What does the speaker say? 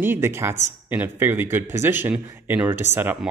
Need the cats in a fairly good position in order to set up.